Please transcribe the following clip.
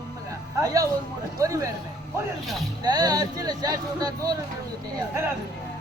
ஐயா, ஒரு மூணு பொறி வேணுமே. பொறி இருக்கா? இந்த அரிசியில சேஷம் விட்டா தூரம் இருக்கிறவங்களுக்கு தெரியாது. தெரியாது.